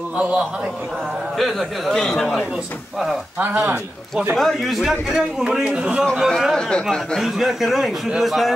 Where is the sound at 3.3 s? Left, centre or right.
Right.